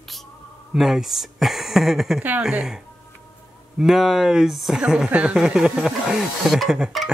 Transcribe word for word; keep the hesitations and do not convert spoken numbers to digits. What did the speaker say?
Nice. Pound it. Nice. Double pound it.